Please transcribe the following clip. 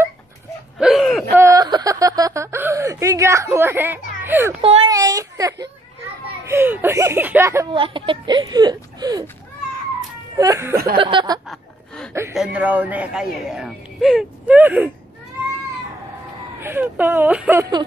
He got wet. Poor Aiden. He got wet. Tenraw ne kayu e.